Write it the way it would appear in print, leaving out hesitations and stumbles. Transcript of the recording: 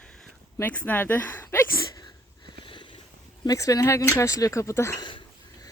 Max nerede? Max! Max beni her gün karşılıyor kapıda.